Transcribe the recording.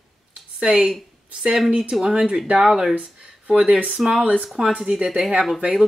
Say $70 to $100 for their smallest quantity that they have available.